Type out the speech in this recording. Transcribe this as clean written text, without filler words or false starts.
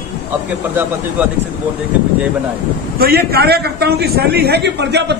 आपके प्रजापति को अधिक से अधिक वोट देकर विजयी बनाए। तो ये कार्यकर्ताओं की शैली है कि प्रजापति।